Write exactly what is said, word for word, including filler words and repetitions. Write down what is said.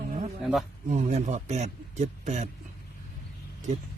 เห็นปะ อืมแม่นพอแปดเจ็ดแปด เจ็ด